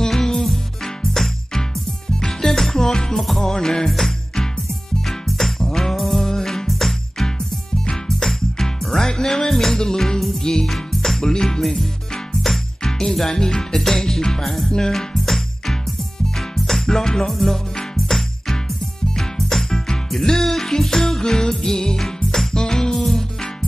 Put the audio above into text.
Step across my corner. Oh. Right now I'm in the mood, yeah, believe me. And I need a dancing partner. Lord, Lord, Lord. You're looking so good, yeah.